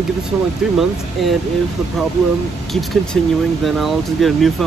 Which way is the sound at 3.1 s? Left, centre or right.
Centre.